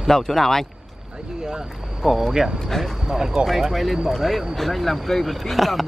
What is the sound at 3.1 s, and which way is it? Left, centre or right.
Speech, centre.